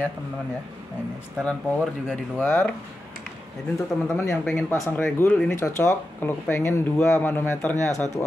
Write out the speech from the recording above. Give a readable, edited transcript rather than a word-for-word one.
Ya teman-teman ya. Nah, ini setelan power juga di luar. Jadi untuk teman-teman yang pengen pasang regul ini cocok. Kalau pengen dua manometernya, satu